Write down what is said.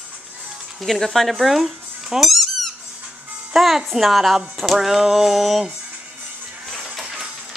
You gonna go find a broom? Huh? That's not a broom.